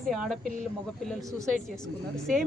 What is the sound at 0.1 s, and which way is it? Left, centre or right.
Speech, centre.